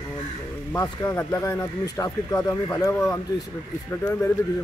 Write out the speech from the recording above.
मास्कां घातल्या काय ना, तुमी स्टाफ कितको आसा, आमी फाल्यां आमचे इन्स्पेक्टर वेरिफिकेशन.